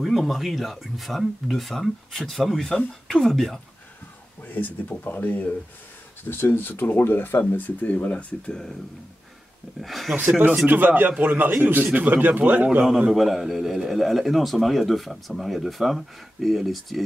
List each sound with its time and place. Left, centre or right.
0.0 s speech: centre
4.5 s speech: left
6.2 s speech: left
9.8 s speech: centre
10.7 s speech: right
13.1 s speech: centre